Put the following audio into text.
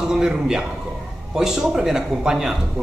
Con del rum bianco. Poi sopra viene accompagnato con